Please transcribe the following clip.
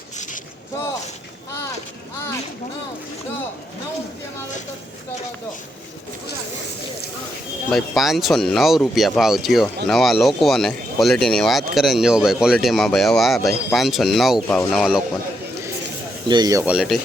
6, 7, 8, 9, 10, 9 રૂપિયામાં આવે તો સરદ. ભાઈ, 509 રૂપિયા ભાવ થયો નવા લોકવાને. ક્વોલિટીની વાત કરે ને, જો ભાઈ, ક્વોલિટીમાં ભાઈ હવે આ ભાઈ 509 ભાવ નવા લોકવાને. જોઈ લો ક્વોલિટી.